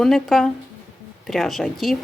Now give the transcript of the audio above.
Коника, пряжа Діва.